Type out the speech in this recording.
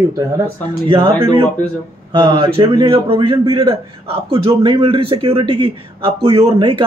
होता है ना। पसंद नहीं। यहाँ पे भी वापस जाओ। हाँ, 6 महीने का प्रोविजन पीरियड है, आपको जॉब नहीं मिल रही सिक्योरिटी की, आप कोई और नहीं।